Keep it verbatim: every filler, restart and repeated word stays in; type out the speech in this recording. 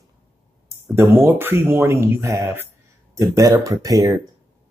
The more pre-warning you have, the better prepared.